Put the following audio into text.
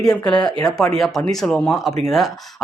ஏடிஎம்கேல எடப்பாடியா பன்னீர்செல்வமா அப்படிங்கிற.